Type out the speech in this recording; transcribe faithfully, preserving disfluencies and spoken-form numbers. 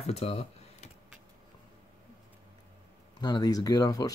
Avatar. None of these are good, unfortunately.